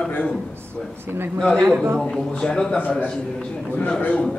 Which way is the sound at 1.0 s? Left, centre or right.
Right.